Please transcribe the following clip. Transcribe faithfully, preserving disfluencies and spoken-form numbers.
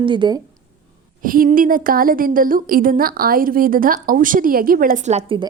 ಹೊಂದಿದೆ. ಹಿಂದಿನ ಕಾಲದಿಂದಲೂ ಇದನ್ನು ಆಯುರ್ವೇದದ ಔಷಧಿಯಾಗಿ ಬಳಸಲಾಗ್ತಿದೆ.